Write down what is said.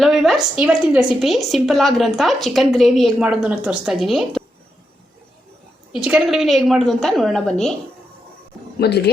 Hello viewers, ಇವತ್ತಿನ recipe simple ಆಗಿರೋಂಥ chicken gravy ಹೇಗೆ ಮಾಡೋದು ಅನ್ನೋದು ತೋರಿಸ್ತಾ ಇದ್ದೀನಿ. ಈ ಚಿಕನ್ ಗ್ರೇವಿನ ಹೇಗೆ ಮಾಡೋದು ಅಂತ ನೋಡೋಣ ಬನ್ನಿ. ಮೊದಲಿಗೆ.